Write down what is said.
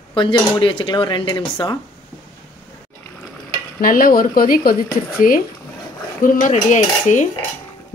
கொஞ்சம் மூடி வச்சுக்கலாம் ஒரு 2 நிமிஷம். நல்லா ஒரு கொதி கொதிச்சிருச்சு. குருமா ரெடி ஆயிடுச்சு.